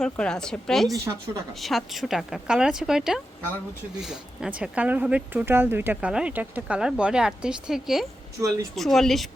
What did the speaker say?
করা আছে। প্রাইস 700 টাকা। 700 টাকা। কালার আছে কয়টা? কালার হচ্ছে দুইটা। আচ্ছা, কালার হবে টোটাল দুইটা কালার। এটা একটা কালার, বডি 38 থেকে 44। 44।